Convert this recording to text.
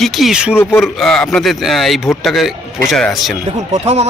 কি কি ইস্যুর ওপর আপনাদের এই ভোটটাকে প্রচারে আসছেন? দেখুন, প্রথম।